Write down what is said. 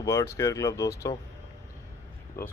Birds care club दोस्तों।